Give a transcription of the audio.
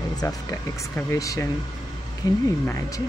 After excavation. Can you imagine?